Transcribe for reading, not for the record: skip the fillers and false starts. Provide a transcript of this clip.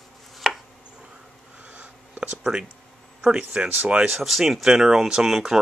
That's a pretty thin slice. I've seen thinner on some of them